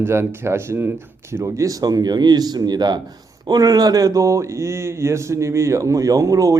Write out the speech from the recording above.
잔잔케 하신 기록이 성경에 있습니다. 오늘날에도 이 예수님이 영으로.